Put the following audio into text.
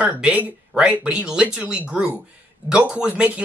Big, right? But he literally grew. Goku was making